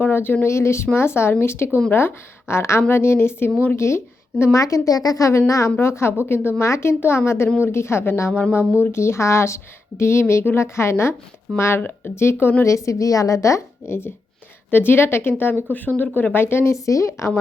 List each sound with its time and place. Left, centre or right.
0.0 s a sound: left
0.4 s a woman's voice: left
4.5 s a woman's voice: left
5.8 s a woman's voice: left
11.8 s speech: left
12.1 s a woman's voice: left
12.6 s a woman's voice: left
14.7 s a woman's voice: left
16.3 s a woman's voice: left